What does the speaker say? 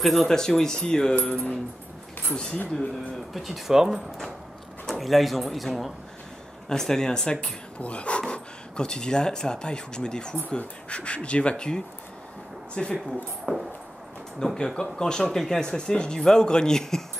Présentation ici aussi de petite forme. Et là, ils ont installé un sac pour quand tu dis là, ça va pas, il faut que je me défoule, que j'évacue. C'est fait pour. Donc quand je sens que quelqu'un est stressé, je dis va au grenier.